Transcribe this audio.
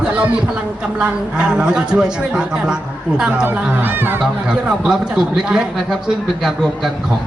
ผื่อเรามีพลังกำลังกัน เราก็จะช่วยกันตามกำลังของกลุ่ม ตามกำลัง ถูกต้องครับ ที่เรา เราเป็นกลุ่มเล็กๆนะครับ ซึ่งเป็นการรวมกันของ